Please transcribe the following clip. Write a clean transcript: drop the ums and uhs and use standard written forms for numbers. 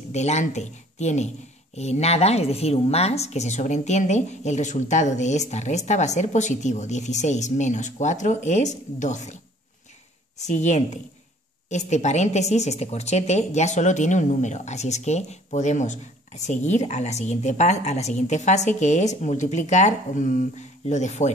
Delante tiene nada, es decir, un más, que se sobreentiende, el resultado de esta resta va a ser positivo. 16 menos 4 es 12. Siguiente. Este paréntesis, este corchete, ya solo tiene un número, así es que podemos seguir a la siguiente fase, que es multiplicar lo de fuera.